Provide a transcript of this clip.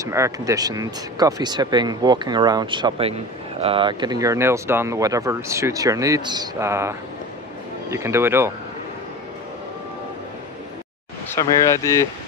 Some air-conditioned coffee sipping, walking around, shopping, getting your nails done, whatever suits your needs. You can do it all. So I'm here at the